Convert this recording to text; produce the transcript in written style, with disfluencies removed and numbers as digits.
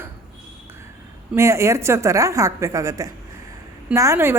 ಎರಚೋ ಥರ ಹಾಕಬೇಕಾಗತ್ತೆ. ನಾನು ಇವತ್ತು.